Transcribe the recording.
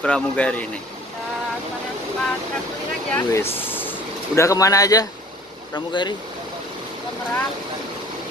Pramugari nih? Suka traveling aja. Wis. Udah kemana aja pramugari? Ke Merak.